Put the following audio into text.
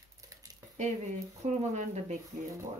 Evet, kurumalarını da bekleyelim bu arada.